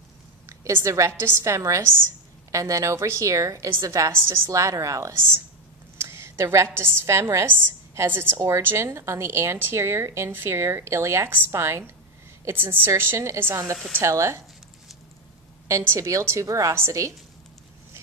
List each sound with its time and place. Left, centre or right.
0.5 s a woman's voice: right
15.7 s a woman's voice: right